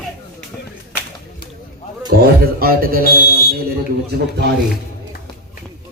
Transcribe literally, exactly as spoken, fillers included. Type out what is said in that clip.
Corner ಆಟಗಾರನ ಮೇಲೆರಗುವ ಜವಾಬ್ದಾರಿ.